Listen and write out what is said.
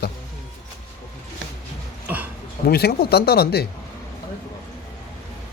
몸이 생각보다 단단한데.